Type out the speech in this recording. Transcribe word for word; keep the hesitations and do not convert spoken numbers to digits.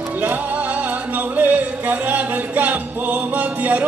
La noble cara del campo.